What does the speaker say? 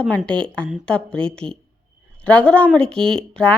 అంటే అంత ప్రీతి. రఘురాముడికి.